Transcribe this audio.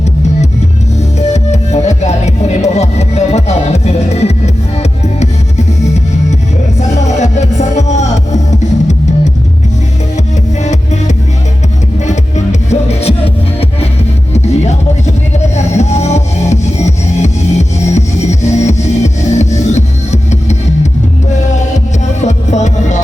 บรรยากาศนี้ผู้ใดบ่ฮ้อนแต่ว่าเอาซื่อ เดินสักหน่อย เดินสักหน่อย ยาวไปช่วงนี้ก็แล้วกันครับ เหมือนจะฟังฟ้า